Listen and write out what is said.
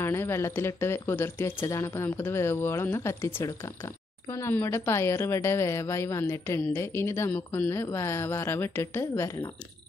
വെള്ളത്തിലിട്ട് കുതിർത്തി വെച്ചതാണ്. അപ്പോൾ നമുക്കിത് വേവോളം ഒന്ന് കത്തിച്ചെടുക്കാം. അപ്പോൾ നമ്മുടെ പയർ ഇവിടെ വേവായി വന്നിട്ടുണ്ട്. ഇനി നമുക്കൊന്ന് വറവിട്ടിട്ട് വരണം.